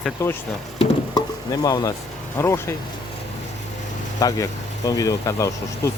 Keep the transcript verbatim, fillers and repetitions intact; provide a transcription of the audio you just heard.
Це точно. Нема в нас грошей. Так як в тому відео казав, що штуцер.